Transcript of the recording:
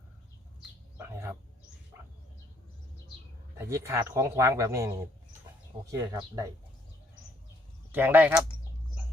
นี่ครับ ถ้ายิกขาดของควางแบบนี้นี่ โอเคครับได้ แกงได้ครับ